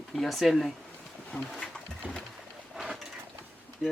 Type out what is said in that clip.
Я сильний.